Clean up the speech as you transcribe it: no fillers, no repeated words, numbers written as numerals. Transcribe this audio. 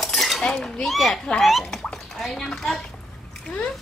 តែវាចេះខ្លាចហើយញ៉ាំទឹក។